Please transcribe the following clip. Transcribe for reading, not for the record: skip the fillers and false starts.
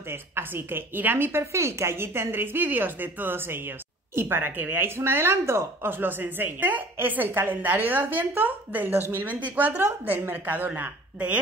Así que ir a mi perfil, que allí tendréis vídeos de todos ellos. Y para que veáis un adelanto, os los enseño. Este es el calendario de Adviento del 2024 del Mercadona. De